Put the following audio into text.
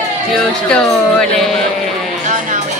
You stole it. Oh, no.